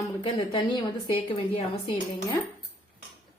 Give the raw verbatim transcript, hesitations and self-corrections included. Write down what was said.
நம்மளுக்கு அந்த தண்ணியை வந்து சேர்க்க வேண்டிய அவசியம் இல்லைங்க.